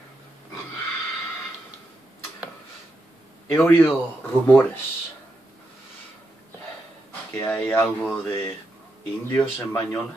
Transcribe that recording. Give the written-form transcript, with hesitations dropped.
He oído rumores que hay algo de indios en Bañolas.